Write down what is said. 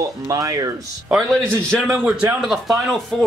Myers. All right, ladies and gentlemen, we're down to the final four.